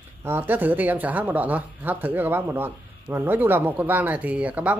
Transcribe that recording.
Test thử thì em sẽ hát một đoạn thôi, hát thử cho các bác một đoạn. Mà nói chung là một con vang này thì các bác.